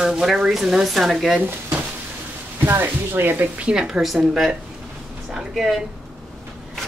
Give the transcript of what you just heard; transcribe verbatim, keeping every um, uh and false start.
For whatever reason, those sounded good. Not usually a big peanut person, but sounded good.